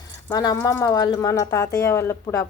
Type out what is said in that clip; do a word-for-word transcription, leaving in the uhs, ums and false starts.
మన అమ్మమ్మ వాళ్ళు, మన తాతయ్య వాళ్ళు ఇప్పుడు.